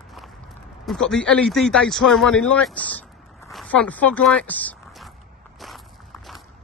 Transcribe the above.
We've got the LED daytime running lights, front fog lights.